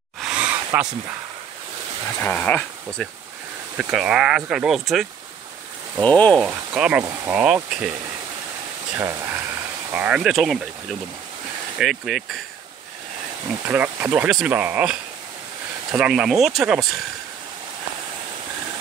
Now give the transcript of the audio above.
땄습니다. 자, 보세요. 색깔, 아, 색깔 너무 좋죠? 오, 까마고. 오케이. 자, 안돼 좋은 겁니다. 이거 이 정도면. 에크, 에크. 가도록 하겠습니다. 자작나무 차가버섯.